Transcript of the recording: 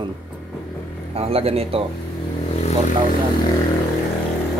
Ang halaga nito, 4,000.